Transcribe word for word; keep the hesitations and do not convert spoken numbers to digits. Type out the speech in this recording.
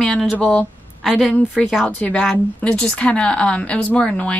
Manageable. I didn't freak out too bad. It just kind of, um, it was more annoying.